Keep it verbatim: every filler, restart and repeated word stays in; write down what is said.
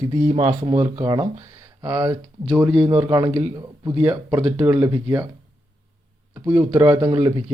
സ്ഥിതി ഈ മാസം മുതൽ കാണാം. ജോലി ചെയ്യുന്നവർക്കാണെങ്കിൽ പുതിയ പ്രൊജക്റ്റുകൾ ലഭിക്കുക, പുതിയ ഉത്തരവാദിത്തങ്ങൾ ലഭിക്കുക.